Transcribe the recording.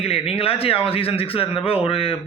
நீங்களாச்சும் அவங்க சீசன் 6ல் இருந்தப்போ ஒரு